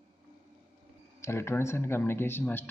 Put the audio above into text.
Electronics and communication must.